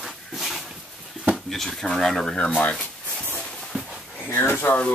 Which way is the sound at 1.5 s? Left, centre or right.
Centre.